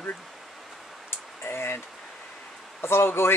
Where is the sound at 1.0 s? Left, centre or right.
Left.